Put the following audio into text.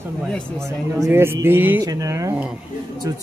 Yes, yes, I know. USB. Channel. Chu.